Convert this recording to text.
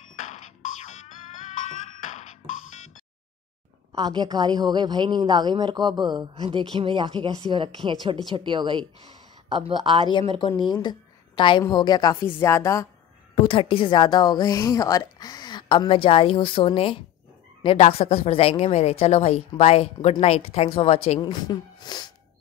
आज्ञाकारी हो गई भाई, नींद आ गई मेरे को। अब देखिए मेरी आंखें कैसी हो रखी हैं, छोटी छोटी हो गई। अब आ रही है मेरे को नींद, टाइम हो गया काफ़ी ज़्यादा, 2:30 से ज़्यादा हो गए। और अब मैं जा रही हूँ सोने, नहीं डार्क सर्कल्स पड़ जाएंगे मेरे। चलो भाई bye, good night, thanks for watching.